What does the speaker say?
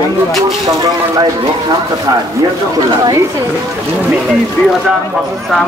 डेंगूको संक्रमणलाई रोकथाम तथा नियन्त्रणको लागि मिति 2080 साल।